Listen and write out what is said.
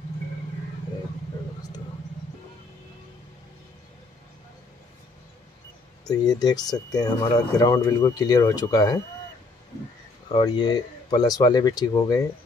तो ये देख सकते हैं हमारा ग्राउंड बिल्कुल क्लियर हो चुका है और ये प्लस वाले भी ठीक हो गए।